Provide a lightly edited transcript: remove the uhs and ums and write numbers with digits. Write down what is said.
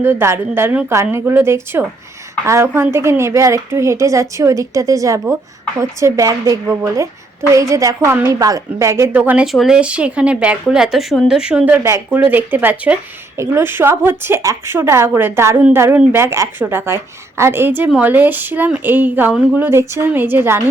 দারুণ দারুণ কানগুলো দেখছো। আর ওখান থেকে নেবে আর একটু হেঁটে যাচ্ছি, ওই দিকটাতে যাব হচ্ছে ব্যাগ দেখবো বলে। তো এই যে দেখো আমি ব্যাগের দোকানে চলে এসেছি। এখানে ব্যাগগুলো এত সুন্দর সুন্দর ব্যাগগুলো দেখতে পাচ্ছ, এগুলো সব হচ্ছে 100 টাকা করে, দারুণ দারুণ ব্যাগ 100 টাকায়। আর এই যে মলে এসেছিলাম, এই গাউনগুলো দেখছিলাম, এই যে রানী।